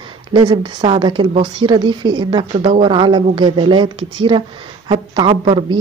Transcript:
لازم تساعدك البصيرة دي في انك تدور على مجادلات كتيرة هتعبر بيها.